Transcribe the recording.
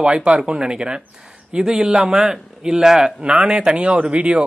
வாய்ப்பாக இருக்கும்னு நினைக்கிறேன். இது இல்லாமல் இல்லை நானே தனியாக ஒரு வீடியோ.